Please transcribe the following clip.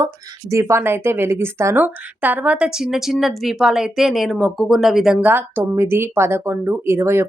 దీపాన్ని అయితే వెలిగిస్తాను. తర్వాత చిన్న చిన్న ద్వీపాలు అయితే నేను మొక్కుకున్న విధంగా 9, 11, 21.